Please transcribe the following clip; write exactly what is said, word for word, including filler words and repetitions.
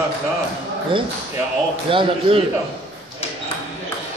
Klar. Ne? Er auch. Ja, natürlich. Jeder.